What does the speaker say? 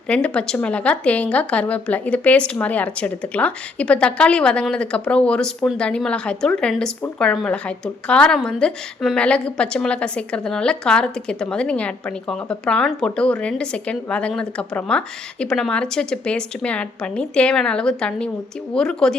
2 பச்சை மிளகாய், தேங்காய், கருவேப்பிலை இது பேஸ்ட் மாதிரி அரைச்சி எடுத்துக்கலாம். இப்போ தக்காளி வதங்கினதுக்கப்புறம் 1 ஸ்பூன் தனி மிளகாய்த்தூள், 2 ஸ்பூன் குழம்பு மிளகாய்த்தூள். காரம் வந்து நம்ம மிளகு பச்சை மிளகாய் சேர்க்கறதுனால காரத்துக்கு ஏற்ற மாதிரி நீங்கள் ஆட் பண்ணிக்கோங்க. இப்போ ப்ரான் போட்டு ஒரு 2 செகண்ட் வதங்கினதுக்கப்புறமா இப்போ நம்ம அரைச்சி வச்ச பேஸ்ட்டுமே ஆட் பண்ணி தேவையான அளவு தண்ணி ஊற்றி ஒரு கொதி.